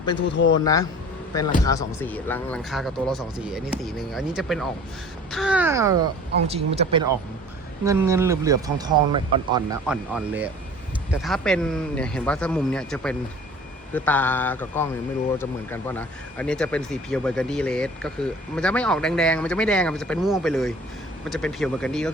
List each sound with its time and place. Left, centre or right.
0.2 s a man's voice: left
0.6 s speech: centre